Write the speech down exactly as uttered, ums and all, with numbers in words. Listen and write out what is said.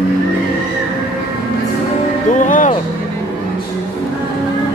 Two all.